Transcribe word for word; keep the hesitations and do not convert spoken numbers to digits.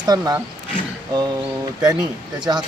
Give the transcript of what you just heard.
असताना अ, त्यांनी त्याच्या हात.